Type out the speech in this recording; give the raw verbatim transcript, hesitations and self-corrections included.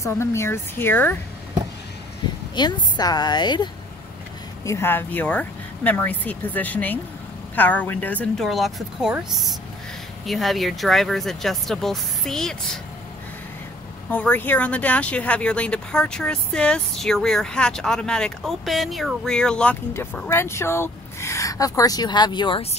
On the mirrors here. Inside, you have your memory seat positioning, power windows and door locks, of course. You have your driver's adjustable seat. Over here on the dash, you have your lane departure assist, your rear hatch automatic open, your rear locking differential. Of course, you have your